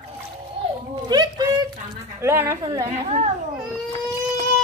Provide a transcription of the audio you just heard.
লৈ আনাচোন, লৈ আনাচোন।